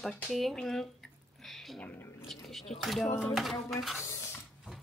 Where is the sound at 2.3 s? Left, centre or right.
Centre.